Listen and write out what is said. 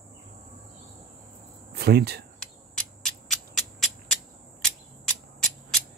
Flint.